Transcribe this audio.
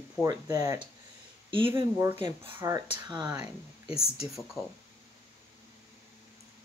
Report that even working part-time is difficult.